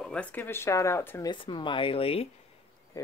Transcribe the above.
Let's give a shout out to Miss Miley.